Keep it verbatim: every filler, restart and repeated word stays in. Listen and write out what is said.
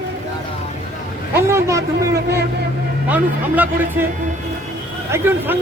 সংবাদ মাধ্যমের ওপর মানুষ হামলা করেছে। একজন।